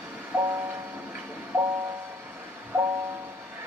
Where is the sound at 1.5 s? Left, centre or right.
Right.